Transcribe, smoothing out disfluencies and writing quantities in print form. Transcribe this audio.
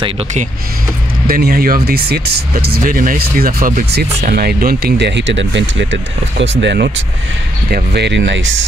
Side. Okay, then here you have these seats that is very nice. These are fabric seats, and I don't think they are heated and ventilated. Of course they are not. They are very nice.